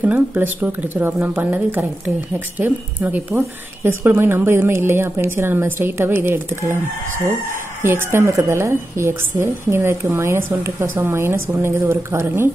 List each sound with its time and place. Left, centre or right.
0.0 s speech: right
7.8 s a woman's voice: right